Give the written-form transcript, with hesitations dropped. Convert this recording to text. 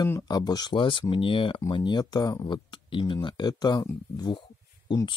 Обошлась мне монета, вот именно эта, двухунцовая.